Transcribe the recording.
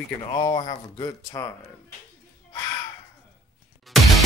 We can all have a good time.